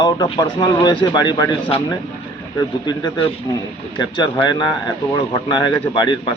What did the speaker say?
ওটা পার্সোনাল রয়েছে বাড়ির সামনে, তো দু তিনটেতে ক্যাপচার হয় না, এত বড় ঘটনা হয়ে গেছে বাড়ির পাশে।